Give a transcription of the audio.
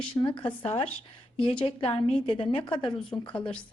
Kasar. Yiyecekler midede ne kadar uzun kalırsa.